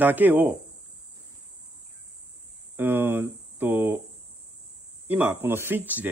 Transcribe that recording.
だけを、今このスイッチで。